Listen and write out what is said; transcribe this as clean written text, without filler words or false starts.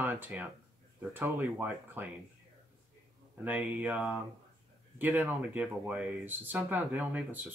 Content. They're totally wiped clean. And they get in on the giveaways. And sometimes they don't even